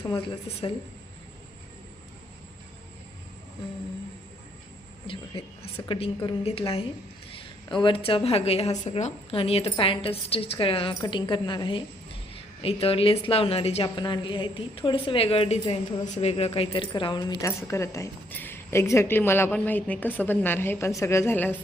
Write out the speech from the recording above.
समजलंच असेल. हे बघा, असं कटिंग करून घेतलं आहे. वरचा भाग आहे हा सगळा आणि आता pant stitch cutting करणार आहे. इथं लेस लावणार आहे जी आपण आणली आहे ती. थोडंसं वेगळं डिझाईन, थोडंसं वेगळं काहीतरी करावं, मी तर असं करत आहे. एक्झॅक्टली मला पण माहीत नाही कसं बनणार आहे, पण सगळं झालं.